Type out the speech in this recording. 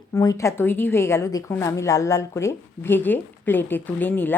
মুইঠা তৈরি হয়ে গেল। দেখুন, আমি লাল লাল করে ভেজে প্লেটে তুলে নিলাম।